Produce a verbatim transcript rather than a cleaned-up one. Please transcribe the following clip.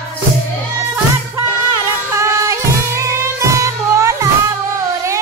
ફરફર કહીને બોલાવો રે.